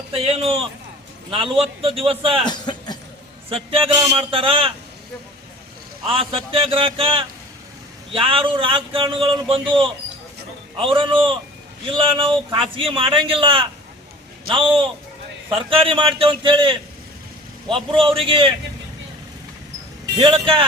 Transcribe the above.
ಏನು 40 ದಿವಸ ಸತ್ಯಾಗ್ರಹ ಮಾಡ್ತಾರ. ಆ ಸತ್ಯಾಗ್ರಹಕ್ಕ ಯಾರು ರಾಜಕಾರಣಿಗಳನ್ನು ಬಂದು ಅವರನ್ನು ಇಲ್ಲ, ನಾವು ಖಾಸಗಿ ಮಾಡಂಗಿಲ್ಲ, ನಾವು ಸರ್ಕಾರಿ ಮಾಡ್ತೇವೆ ಅಂತೇಳಿ ಒಬ್ಬರು ಅವರಿಗೆ ಹೇಳಕ.